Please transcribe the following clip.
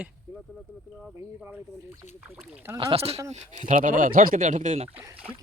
আস্তে আস্তে, দাঁড়া দাঁড়া দাঁড়া, ঝটকে দে, ঢুকতে দে না।